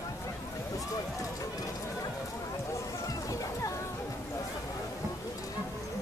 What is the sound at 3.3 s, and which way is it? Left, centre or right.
Music, left.